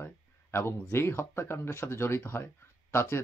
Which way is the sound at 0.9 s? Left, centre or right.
Left.